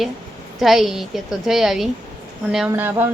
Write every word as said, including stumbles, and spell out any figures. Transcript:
જાય કે તો જઈ આવી. અને હમણાં ભાવ.